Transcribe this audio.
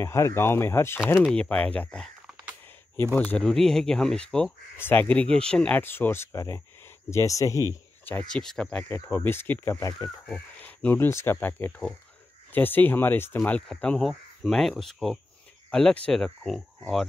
हर गांव में, हर शहर में ये पाया जाता है। ये बहुत ज़रूरी है कि हम इसको segregation eight source करें। जैसे ही चाहे चिप्स का पैकेट हो, बिस्किट का पैकेट हो, नूडल्स का पैकेट हो, जैसे ही हमारा इस्तेमाल ख़त्म हो मैं उसको अलग से रखूं और।